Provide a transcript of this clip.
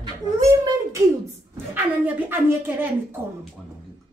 Women guilds. Ananiambia aniekelee mikono.